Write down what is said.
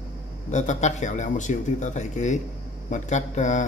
Đây ta cắt khéo léo một xíu thì ta thấy cái mặt cắt.